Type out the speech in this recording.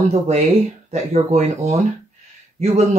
The way that you're going on, you will